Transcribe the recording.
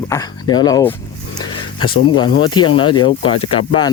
อ่ะเดี๋ยวเรา ผสมก่อนเพราะว่าเที่ยงแล้วเดี๋ยวกว่าจะกลับบ้าน